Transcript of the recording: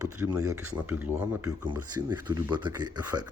Потрібна якісна підлога, напівкомерційний, хто любить такий ефект.